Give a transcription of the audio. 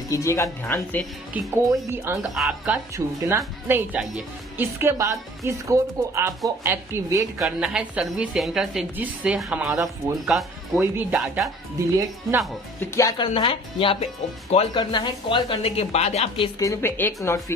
कीजिएगा ध्यान से कि कोई भी अंक आपका छूटना नहीं चाहिए। इसके बाद इस कोड को आपको एक्टिवेट करना है सर्विस सेंटर से, जिससे हमारा फोन का कोई भी डाटा डिलीट ना हो। तो क्या करना है, यहाँ पे कॉल करना है। कॉल करने के बाद आपके स्क्रीन पे एक